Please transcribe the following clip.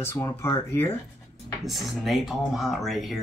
This one apart here. This is Napalm Hot right here.